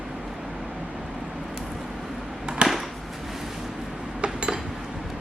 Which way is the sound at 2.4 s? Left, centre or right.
Right.